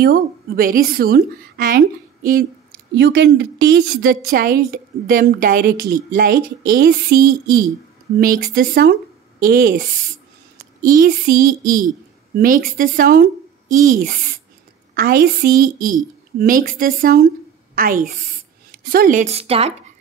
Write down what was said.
Very soon, and you can teach the child them directly, like ACE makes the sound ace, ECE makes the sound ease, ICE makes the sound ice. So let's start.